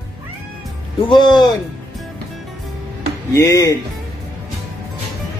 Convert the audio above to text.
Turun. Yin.